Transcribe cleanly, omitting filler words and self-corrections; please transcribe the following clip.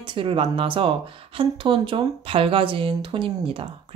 를 만나서 한 톤 좀 밝아진 톤입니다.